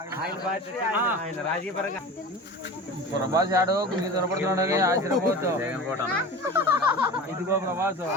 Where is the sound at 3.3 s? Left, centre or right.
Centre.